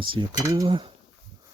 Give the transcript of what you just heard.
Є крила.